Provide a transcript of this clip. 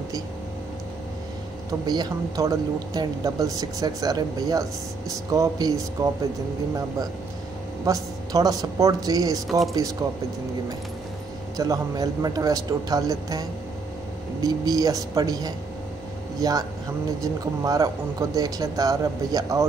थी। तो भैया हम थोड़ा लूटते हैं 66X। अरे भैया स्कोप ही स्कोप है ज़िंदगी में, अब बस थोड़ा सपोर्ट चाहिए, स्कोप ही स्कोप है ज़िंदगी में। चलो हम हेलमेट वेस्ट उठा लेते हैं, DBS पड़ी है, या हमने जिनको मारा उनको देख लेते हैं। अरे भैया।